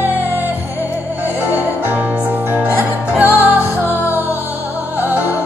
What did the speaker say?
And pure.